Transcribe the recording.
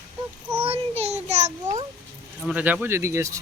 কোন দিকে যাবো? আমরা যাবো যেদিকে এসছি।